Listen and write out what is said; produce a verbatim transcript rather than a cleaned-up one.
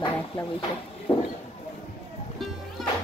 একলা বসে।